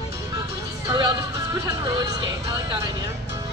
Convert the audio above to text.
Or we all just, let's pretend to roller skate. I like that idea.